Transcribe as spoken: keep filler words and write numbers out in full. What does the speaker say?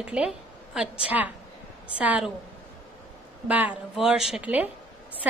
એટલે અચ્છા, સારું. બાર, વર્ષ એટલે.